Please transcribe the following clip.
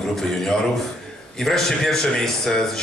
Grupy juniorów. I wreszcie pierwsze miejsce z